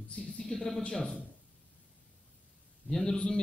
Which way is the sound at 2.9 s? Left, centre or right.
Centre.